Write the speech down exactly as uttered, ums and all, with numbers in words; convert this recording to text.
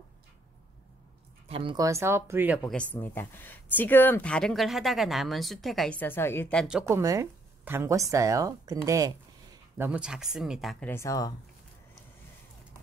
담궈서 불려 보겠습니다. 지금 다른 걸 하다가 남은 수태가 있어서 일단 조금을 담궜어요. 근데 너무 작습니다. 그래서.